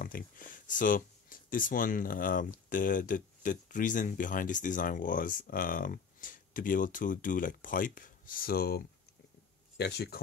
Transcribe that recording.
Something. So this one, the reason behind this design was to be able to do like pipe. So it actually.